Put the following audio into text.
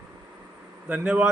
धन्यवाद.